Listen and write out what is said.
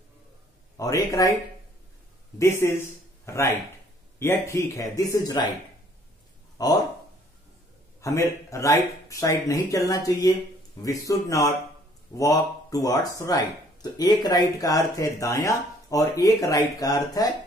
और एक right, this is right, यह ठीक है, this is right. और हमें राइट साइड नहीं चलना चाहिए, we should not walk towards right. तो एक राइट का अर्थ है दायां और एक राइट का अर्थ है।